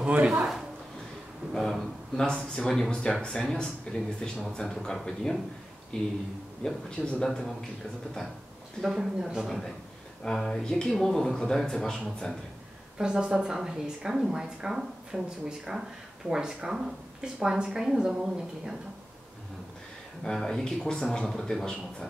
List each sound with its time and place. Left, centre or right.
0.0 s a man's voice: right
1.5 s speech: centre
7.2 s speech: centre
8.8 s speech: centre
10.2 s speech: centre
12.9 s a woman's voice: centre
20.2 s speech: centre